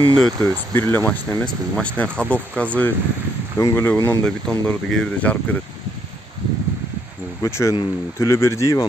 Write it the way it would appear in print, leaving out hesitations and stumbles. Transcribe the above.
Күндө өтөбүз, бир эле машина эмес, бул машинанын ходовкасы, дөңгөлөгү, мындай бетондорду кээ бирде жарып кетет. Көчөнүн Түлөбердиева.